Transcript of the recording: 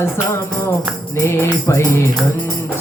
నీపై.